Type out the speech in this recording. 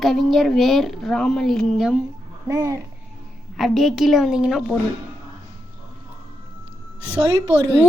கவிஞர் வேர் ராமலிங்கம். அப்படியே கீழே வந்தீங்கன்னா பொருள். சொல் பொருள்.